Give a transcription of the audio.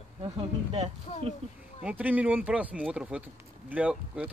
Да. Ну, 3 миллиона просмотров. Это